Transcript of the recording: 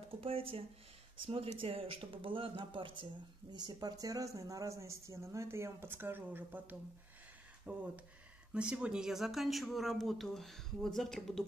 Покупаете, смотрите, чтобы была одна партия. Если партия разная, на разные стены. Но это я вам подскажу уже потом. Вот. На сегодня я заканчиваю работу. Вот завтра буду.